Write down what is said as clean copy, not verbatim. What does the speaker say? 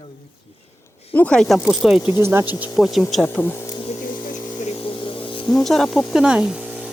Ну, хай там постоїть, тоді, значить, потім чепимо. Хотів листочки старі пообривати. Ну, зараз пообтинаємо.